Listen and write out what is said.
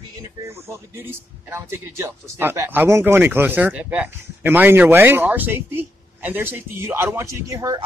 Be interfering with public duties, and I'm gonna take you to jail. So step back. I won't go any closer. So step back. Am I in your way? For our safety and their safety, I don't want you to get hurt.